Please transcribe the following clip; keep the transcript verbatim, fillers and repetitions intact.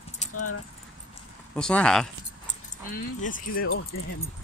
Så är det. Och såna här. Mm. Nu ska vi åka hem.